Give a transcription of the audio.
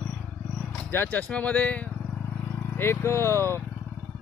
ज्या चष्म्यामध्ये एक.